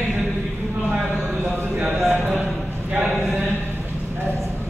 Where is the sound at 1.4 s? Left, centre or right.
Right.